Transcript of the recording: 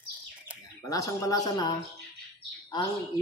Ayan, balasang-balasa na ang